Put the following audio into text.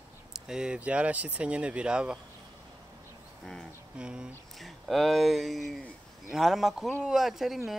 Byarashitse nyene biraba. Hari amakuru atari.